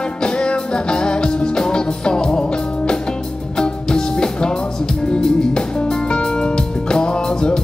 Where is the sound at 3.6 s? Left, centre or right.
Left.